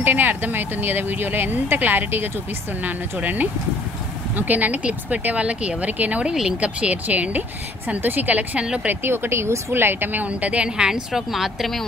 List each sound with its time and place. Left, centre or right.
0.0 s speech: right
9.0 s speech: right
10.2 s a woman's voice: right; by 11.7 s centre